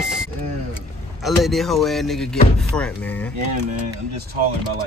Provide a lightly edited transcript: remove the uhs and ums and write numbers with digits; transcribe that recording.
Yeah. I let that whole ass nigga get in front, man. Yeah, man. I'm just taller by like.